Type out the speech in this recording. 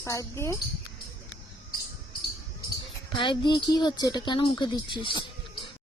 Pipe দিয়ে কি হচ্ছে? এটা কেন মুখে দিচ্ছিস?